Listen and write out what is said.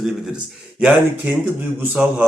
Bitirebiliriz. Yani kendi duygusal